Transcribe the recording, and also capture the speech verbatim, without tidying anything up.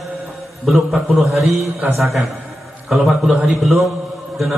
Belum empat puluh hari rasakan. Kalau empat puluh hari belum, genap.